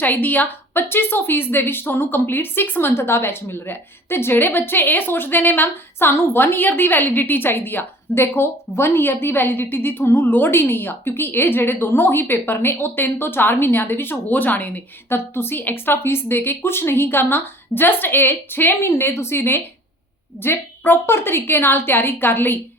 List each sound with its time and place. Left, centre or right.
0.0 s a woman's voice: left